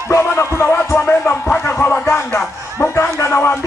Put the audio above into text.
Ndio maana kuna watu wameenda mpaka kwa waganga, mganga anawaambia.